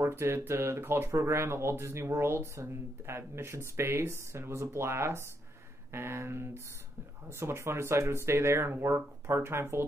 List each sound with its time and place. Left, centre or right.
0.0 s speech: right